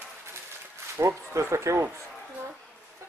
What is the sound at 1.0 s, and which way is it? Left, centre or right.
Speech, right.